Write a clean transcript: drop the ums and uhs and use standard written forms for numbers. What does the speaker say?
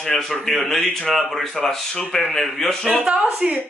En el sorteo no he dicho nada porque estaba súper nervioso. Estaba así.